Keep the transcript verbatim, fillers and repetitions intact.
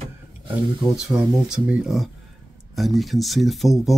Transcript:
And we go to our multimeter and you can see the full voltage.